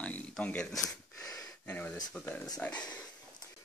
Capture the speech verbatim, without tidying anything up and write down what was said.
I don't get it. Anyway, let's put that aside.